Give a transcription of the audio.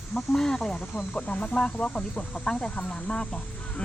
มากๆเลยอะทุกคนกดดันมากๆเพราะว่าคนญี่ปุ่นเขาตั้งใจทำงานมากไง